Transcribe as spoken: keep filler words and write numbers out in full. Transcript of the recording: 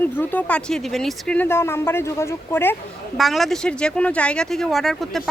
দ্রুত পাঠিয়ে দিবেন। স্ক্রিনে দেওয়া নাম্বারে যোগাযোগ করে বাংলাদেশের যে কোনো জায়গা থেকে অর্ডার করতে।